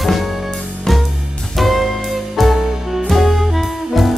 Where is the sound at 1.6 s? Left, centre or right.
Centre.